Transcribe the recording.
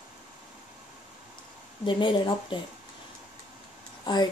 They made an update. I